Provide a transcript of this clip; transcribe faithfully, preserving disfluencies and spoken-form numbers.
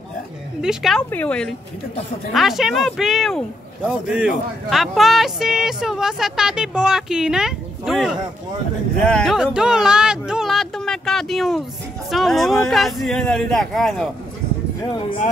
Diz que é o Bill ele. Achei o Bill. É o Bill. Após isso, você tá de boa aqui, né? Do, do, do, lado, do lado do mercadinho São Lucas. Ali da carne, ó.